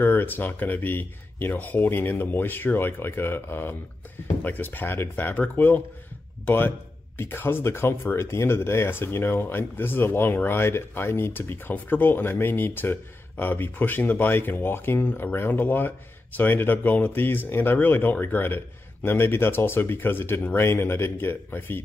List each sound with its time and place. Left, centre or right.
0.0 s speech: left